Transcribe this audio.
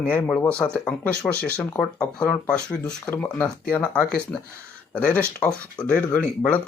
ન્યાય મળવા સાથે અંકલેશ્વર સેશન કોર્ટ અપહરણ, પાશવી દુષ્કર્મ અને હત્યાના આ કેસને rarest of rare ગણી બળાત્કાર.